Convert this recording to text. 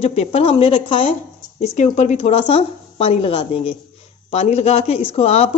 जो पेपर हमने रखा है इसके ऊपर भी थोड़ा सा पानी लगा देंगे। पानी लगा के इसको आप।